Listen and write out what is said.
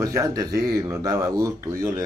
Pues antes sí, nos daba gusto, yo le